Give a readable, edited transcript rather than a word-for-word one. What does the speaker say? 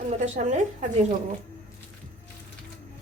আপনাদের সামনে হাজির হব।